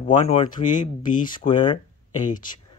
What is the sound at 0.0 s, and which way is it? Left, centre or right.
Speech, left.